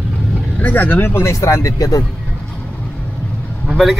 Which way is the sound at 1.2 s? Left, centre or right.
Left.